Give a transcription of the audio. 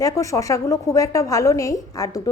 দেখো শশাগুলো খুব একটা ভালো নেই, আর দুটো।